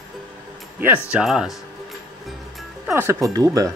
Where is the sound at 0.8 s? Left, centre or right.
Centre.